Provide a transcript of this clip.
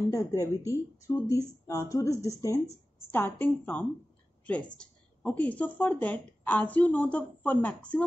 Under gravity through this distance starting from rest. Okay, so for that, as you know, the for maximum